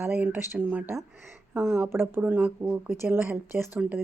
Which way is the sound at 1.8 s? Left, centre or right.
Right.